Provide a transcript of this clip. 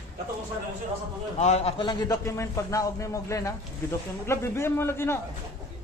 Kato ko sa sir, asa to sir? Ah, ako lang gi-document pag naog nimo, Glenn, ha. Gi-document. La BBM mo lagi na.